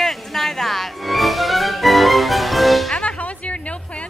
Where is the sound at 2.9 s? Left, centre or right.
Left.